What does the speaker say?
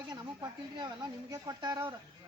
ನಮಗೆ ಕೊಟ್ಟಿಲ್ರಿ, ಅವೆಲ್ಲ ನಿಮಗೆ ಕೊಟ್ಟಾರ ಅವ್ರು.